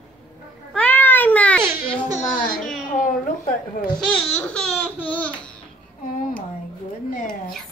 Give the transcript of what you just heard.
Where am I? Oh my. Oh, look at her. Oh my goodness.